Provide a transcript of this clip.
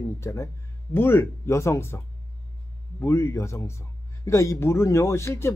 있잖아요. 물 여성성. 물 여성성. 그러니까 이 물은요, 실제.